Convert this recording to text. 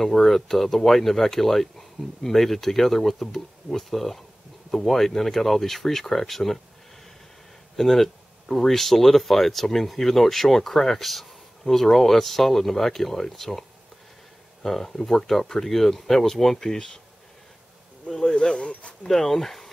Where the white Novaculite mated together with the white, and then it got all these freeze cracks in it, and then it re-solidified. So I mean, even though it's showing cracks, those are all, that's solid Novaculite. So it worked out pretty good. That was one piece. We lay that one down.